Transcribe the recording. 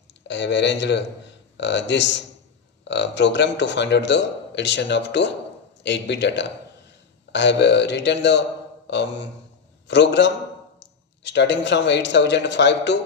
I have arranged this program to find out the addition of two 8-bit data. I have written the program starting from 8005 to